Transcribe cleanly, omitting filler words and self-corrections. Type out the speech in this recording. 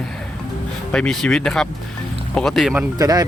ไปมีชีวิตนะครับ ปกติมันจะได้